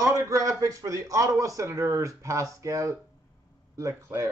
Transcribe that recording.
Autographics for the Ottawa Senators, Pascal Leclaire.